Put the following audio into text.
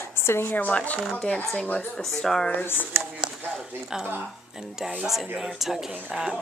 Sitting here watching Dancing with the Stars, and Daddy's in there tucking.